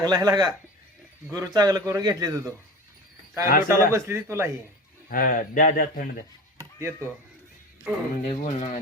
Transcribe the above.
चांगला आहे का गुरु चांगलं करून घेतले तो चांगलं लोटाला बसली ती तुला ही. हा, द्या द्या, थंड द्या. देतो. म्हणजे बोलणार.